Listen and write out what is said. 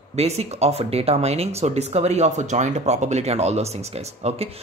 Basic of data mining, so discovery of a joint probability and all those things, guys. Okay.